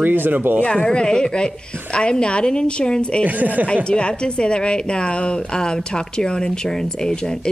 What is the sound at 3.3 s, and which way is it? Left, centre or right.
Speech, right.